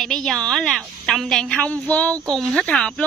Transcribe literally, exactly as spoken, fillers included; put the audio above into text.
Bây giờ là tầm đàn thông vô cùng thích hợp luôn.